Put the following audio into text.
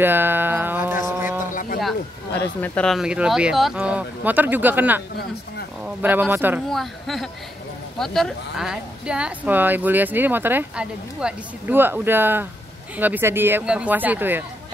Ada semeter 80. Ada semeteran gitu lebih ya. Oh, motor juga kena. Oh, berapa motor? Semua. Motor ada. Kalau Ibu Lia sendiri motornya? Ada dua di situ. Dua udah nggak bisa dievakuasi itu ya?